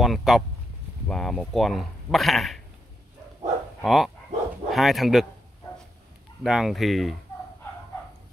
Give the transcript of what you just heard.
Con cọc và một con Bắc Hà. Đó, hai thằng đực đang thì.